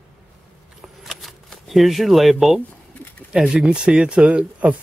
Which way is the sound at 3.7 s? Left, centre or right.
Centre.